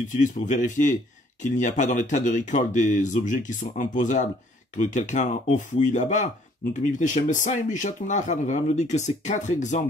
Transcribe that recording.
Utilise pour vérifier qu'il n'y a pas dans les tas de récolte des objets qui sont imposables, que quelqu'un enfoui là-bas. Donc, on nous dit que ces quatre exemples.